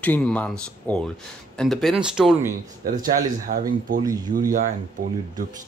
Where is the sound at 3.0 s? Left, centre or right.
Right.